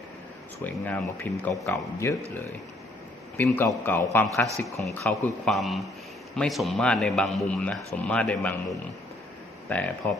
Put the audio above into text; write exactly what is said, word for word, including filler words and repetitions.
สวยงามกว่าพิมพ์เก่าๆเยอะเลย พิมพ์เก่าๆความคลาสสิกของเขาคือความไม่สมมาตรในบางมุมนะ สมมาตรในบางมุม แต่พอ